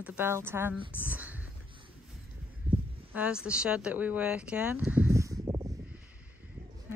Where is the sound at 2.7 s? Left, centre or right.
Centre.